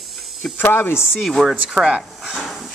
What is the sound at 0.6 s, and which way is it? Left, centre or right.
Speech, left.